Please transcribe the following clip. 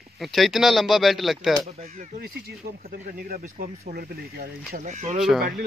अच्छा, इतना लंबा बेल्ट लगता है। बेल्ट लगता है और इसी चीज़ को हम खत्म करने के लिए अब इसको हम सोलर पे लेके आ रहे हैं इंशाल्लाह। सोलर पे बैटरी।